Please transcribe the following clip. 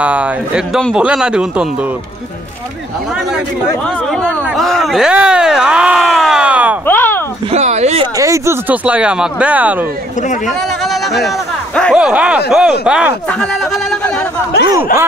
একদম বলে নাই দেখোন তন্দুৰ। এইটো জোচ লাগে আমাক দে আৰু।